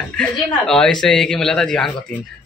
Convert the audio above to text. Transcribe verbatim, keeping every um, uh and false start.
और इसे एक ही मिला था, जिहान को तीन।